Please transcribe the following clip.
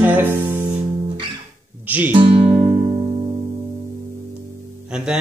F, G, and then